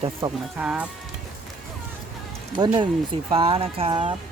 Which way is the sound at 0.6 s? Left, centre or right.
Centre.